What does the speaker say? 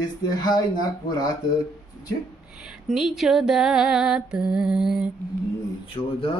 Este haina curată. Ce? Niciodată. Niciodată.